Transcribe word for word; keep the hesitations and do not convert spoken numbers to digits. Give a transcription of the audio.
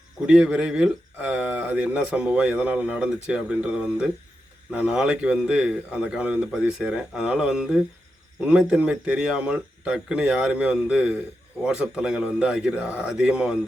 கூடிய விரைவில் அது என்ன சம்பவம், எதனால் நடந்துச்சு அப்படின்றத வந்து நான் நாளைக்கு வந்து அந்த காணொலி வந்து பதிவு செய்கிறேன். அதனால் வந்து உண்மைத்தன்மை தெரியாமல் டக்குன்னு யாருமே வந்து வாட்ஸ்அப் தளங்கள் வந்து அகிர அதிகமாக வந்து.